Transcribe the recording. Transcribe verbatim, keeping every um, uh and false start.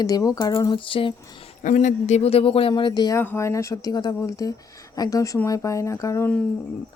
দেবো, কারণ হচ্ছে আমি না দেবো দেবো করে আমার দেওয়া হয় না, সত্যি কথা বলতে একদম সময় পাই না, কারণ।